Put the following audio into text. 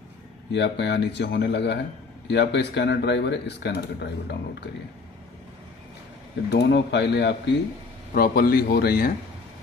ये आपका यहाँ नीचे होने लगा है। ये आपका स्कैनर ड्राइवर है, स्कैनर का ड्राइवर डाउनलोड करिए। ये दोनों फाइलें आपकी प्रॉपरली हो रही हैं।